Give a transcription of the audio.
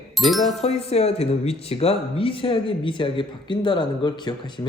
내가 서 있어야 되는 위치가 미세하게 미세하게 바뀐다라는 걸 기억하시면.